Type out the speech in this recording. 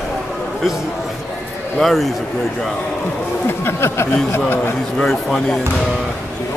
Larry is a great guy. He's very funny and.